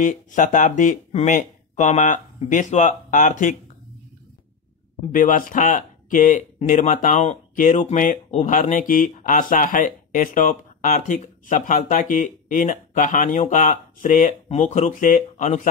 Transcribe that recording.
शताब्दी में, कॉमा विश्व आर्थिक व्यवस्था के निर्माताओं के रूप में उभरने की आशा है। स्टॉप। आर्थिक सफलता की इन कहानियों का श्रेय मुख्य रूप से।